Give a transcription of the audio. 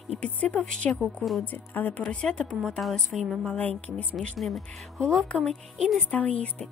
І підсипав ще кукурудзи, але поросята помотали своїми маленькими смішними головками і не стали їсти.